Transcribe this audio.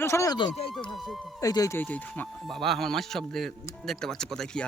ছোট ছোট তো। এই তো এই তো এই তো এই তো। বাবা, আমার মাসি সব দেখতে পাচ্ছে কোথায় কি।